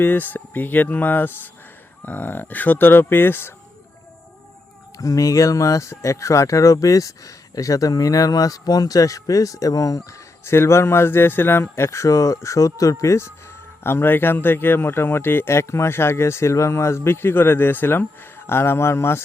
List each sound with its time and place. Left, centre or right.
0.0 s speech: left
4.9 s speech: left
10.4 s speech: left